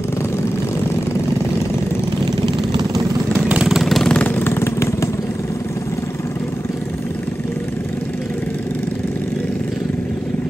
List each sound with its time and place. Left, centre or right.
3.8 s vehicle: centre
4.2 s vehicle: left
4.6 s vehicle: left